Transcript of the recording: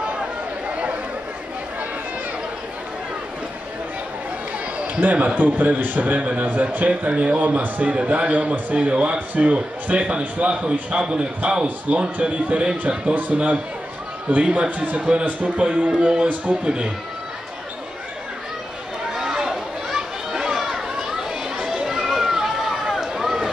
Nema tu previše vremena za čekanje, odmah se ide dalje, odmah se ide u akciju. Štefanić, Vlahović, Habunek, Haus, Lončar i Ferenčak, to su nam limačice koje nastupaju u ovoj skupini.